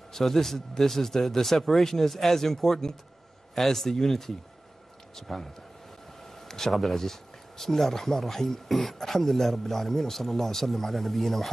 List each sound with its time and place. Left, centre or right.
0.1 s speech: centre
6.4 s a sound: centre
6.7 s speech: centre